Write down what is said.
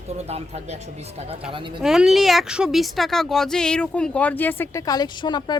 তোর দাম থাকবে 120 টাকা, যারা নেবেন। অনলি 120 টাকা গজে এইরকম গর্জিয়াস একটা কালেকশন আপনারা।